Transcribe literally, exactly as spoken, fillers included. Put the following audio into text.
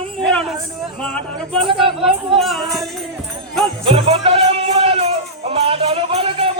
మాటలు పలకబోకువారి. దుర్బుద్ధరమ్ములను మాటలు పలక.